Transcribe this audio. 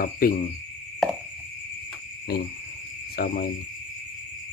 Pink. Nih, sama ini.